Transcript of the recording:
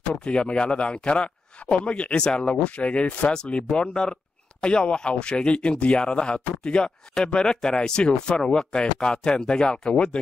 Turkiga magaalada Ankara oo magaciisa lagu sheegay Fasli Bondar ayaa waxa uu sheegay in diyaaradaha Turkiga ee Bayraktar ay si hufan uga qayb qaateen dagaalka.